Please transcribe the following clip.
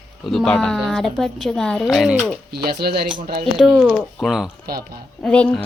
మా ఆడపడుచు గారు ఇటు. कुणो? पापा।